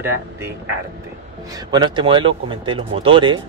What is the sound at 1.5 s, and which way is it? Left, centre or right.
Speech, centre.